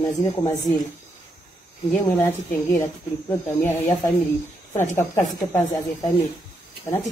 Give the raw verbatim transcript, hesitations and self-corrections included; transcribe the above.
Nazibeko mazina ndiye mwe banatitengera tikuli program ya, ya family, funa tikakukazike pansi as a family. Banati.